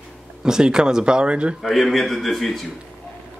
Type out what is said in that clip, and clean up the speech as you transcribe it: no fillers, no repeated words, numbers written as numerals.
I see you come as a Power Ranger? I am here to defeat you.